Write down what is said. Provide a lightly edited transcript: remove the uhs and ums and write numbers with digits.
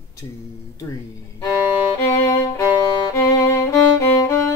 2, 3.